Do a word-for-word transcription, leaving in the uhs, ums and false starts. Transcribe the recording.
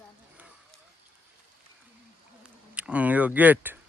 यो gate.